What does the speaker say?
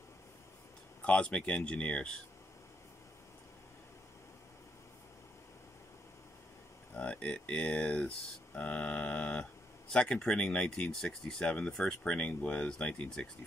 Cosmic Engineers. It is second printing 1967. The first printing was 1964.